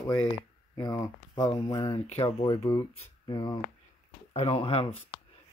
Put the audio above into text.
Way, you know, while I'm wearing cowboy boots, you know, I don't have.